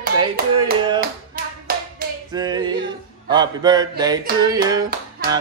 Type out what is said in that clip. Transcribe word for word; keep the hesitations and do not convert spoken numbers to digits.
Birthday to you. Happy birthday to you. Happy birthday to you.